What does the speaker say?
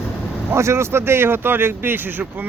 Може, розклади його, Толік, більше, щоб.